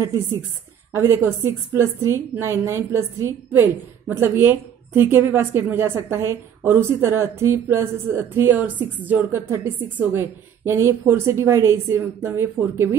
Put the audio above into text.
36। अभी देखो 6 + 3 9, 9 + 3 12, मतलब ये 3 के भी बास्केट में जा सकता है। और उसी तरह 3 + 3 और 6 जोड़कर 36 हो गए, यानी ये 4 से डिवाइड है, इससे मतलब ये 4 के भी।